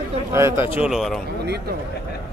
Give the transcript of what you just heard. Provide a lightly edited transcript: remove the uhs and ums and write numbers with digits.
Está chulo, varón. Bonito.